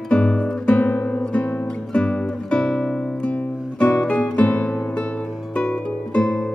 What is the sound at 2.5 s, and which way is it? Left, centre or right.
Music, centre.